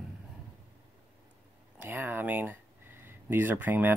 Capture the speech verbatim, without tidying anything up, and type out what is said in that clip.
Yeah, I mean, these are praying mantises.